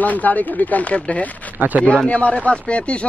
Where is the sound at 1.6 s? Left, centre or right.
Right.